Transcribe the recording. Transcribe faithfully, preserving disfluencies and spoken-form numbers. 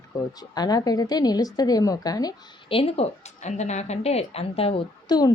పెట్టుకోవచ్చు. అలా పెడితే నిలుస్తుందేమో కానీ ఎందుకో అంత నాకంటే అంత ఒత్తు.